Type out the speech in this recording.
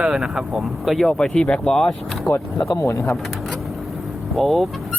นะครับผมก็โยกไปที่ backwash กดแล้วก็หมุนครับ ปุ๊บ